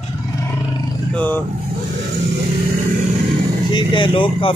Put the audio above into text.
तो ठीक है, लोग।